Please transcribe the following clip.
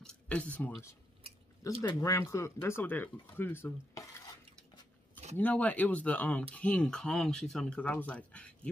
It's the s'mores. That's what that Graham cook. That's what that piece of. You know what? It was the King Kong she told me, because I was like, you